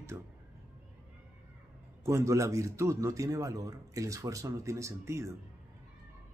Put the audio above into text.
Cuando la virtud no tiene valor, el esfuerzo no tiene sentido.